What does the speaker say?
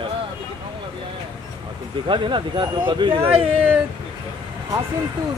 हाँ, तो दिखा देना, दिखा तो कभी क्या ये हासिल तू।